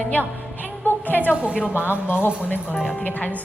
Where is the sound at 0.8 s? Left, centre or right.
Left.